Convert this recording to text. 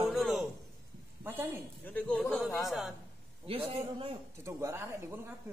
Ngono lho. Macane. Yo ndek kono pisan. Ya saya rono yo. Ditunggu arek-arek di kono kabeh.